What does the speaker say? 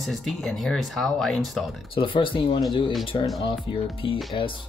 SSD, and here is how I installed it. So the first thing you want to do is turn off your PS.